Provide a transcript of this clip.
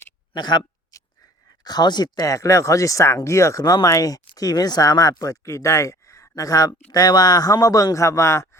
นะครับ เขาสิแตกแล้วเขาสิสร้างเยื่อขึ้นมาใหม่ที่ไม่สามารถเปิดกรีดได้นะครับ แต่ว่าเฮามาเบิ่งครับว่า